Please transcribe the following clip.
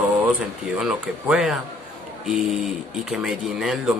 Todo sentido en lo que pueda y que Medellín en el